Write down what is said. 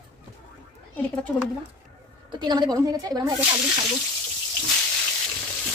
এই দেখতে পাচ্ছ হলুদ দিলাম। তো তেল আমাদের গরম হয়ে গেছে, এবার আমরা একে একে আলুগুলো ছাড়বো।